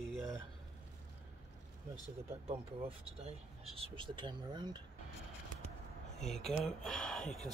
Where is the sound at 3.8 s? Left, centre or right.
Right.